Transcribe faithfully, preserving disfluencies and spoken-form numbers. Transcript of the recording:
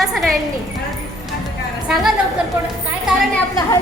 सगळ्यांनी सांगा लवकर, कोण काय कारण आहे आपलं?